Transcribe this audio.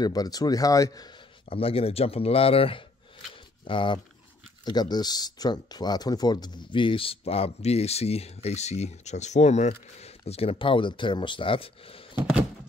But it's really high. I'm not gonna jump on the ladder. I got this 24 VAC AC transformer that's gonna power the thermostat.